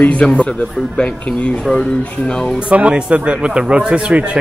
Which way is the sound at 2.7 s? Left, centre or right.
Right.